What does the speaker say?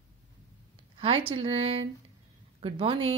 Hi children, good morning.